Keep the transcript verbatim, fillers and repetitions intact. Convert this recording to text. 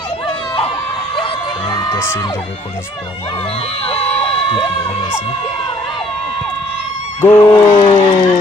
Aro etia Saint Xavier College para manu kick kuribole ase. Goal!